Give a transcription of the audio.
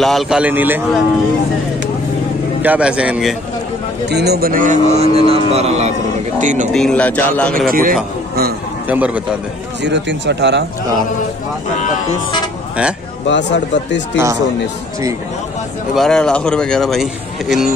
लाल, काले, नीले, क्या पैसे हैं इनके? तीनों बने हैं हाँ जनाब 12 लाख रुपए के तीनों। 3 लाख 4 लाख रुपए पुट्ठा। हाँ। नंबर बता दे। 0318 हाँ। 62 32 है 62 32 319। ठीक है। 12 लाख रुपए कह रहा भाई इन।